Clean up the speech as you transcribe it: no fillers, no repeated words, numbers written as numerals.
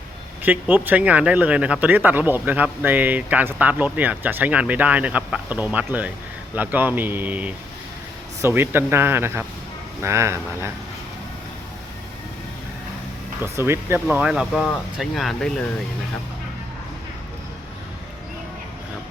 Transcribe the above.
คลิกปุ๊บใช้งานได้เลยนะครับ ตัวนี้ตัดระบบนะครับในการสตาร์ทรถเนี่ยจะใช้งานไม่ได้นะครับอัตโนมัติเลย แล้วก็มี สวิตช์ด้านหน้านะครับน่ามาแล้ว กดสวิตช์เรียบร้อยเราก็ใช้งานได้เลยนะครับ